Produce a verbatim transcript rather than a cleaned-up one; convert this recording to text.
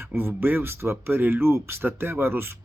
Вбивства, перелюб, статева розпуста.